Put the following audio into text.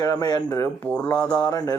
அன்று பொருளாதார.